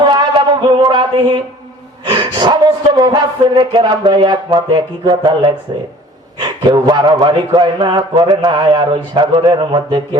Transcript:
আলামু বিমুরাদিহি। সমস্ত মুফাসসিরিনে কেরামরা একমত, একই কথা লেখছে, কেউ বাড়াবাড়ি কয় না করে না। আর ওই সাগরের মধ্যে কেউ।